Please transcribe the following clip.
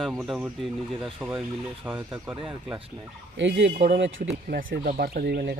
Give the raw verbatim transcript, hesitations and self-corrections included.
মোটামুটি নিজেরা সবাই মিলে সহায়তা করে আর ক্লাস নেয়। এই যে গরমের ছুটি, মেসেজ বা বার্তা দিবেন।